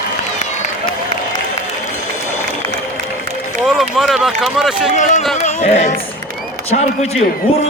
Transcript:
Oğlum var ya ben kamera çekmekten. Evet. Çarpıcı vur.